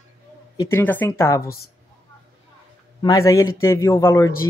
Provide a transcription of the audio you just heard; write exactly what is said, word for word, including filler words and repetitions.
e trinta centavos. Mas aí ele teve o valor de